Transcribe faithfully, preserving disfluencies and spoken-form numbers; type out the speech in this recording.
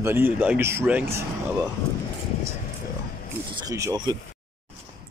Invaliden eingeschränkt, aber ja, gut, das kriege ich auch hin.